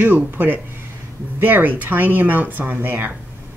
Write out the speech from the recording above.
Do put it very tiny amounts on there.